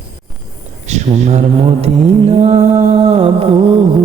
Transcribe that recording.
সোনার মদিনা বহু।